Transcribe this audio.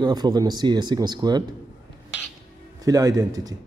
افرض انه C هي sigma squared في ال identity.